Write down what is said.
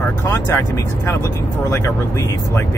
Are contacting me kind of looking for like a relief, like